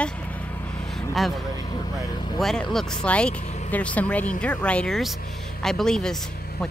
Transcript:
Of what it looks like. There's some Redding Dirt Riders, I believe is what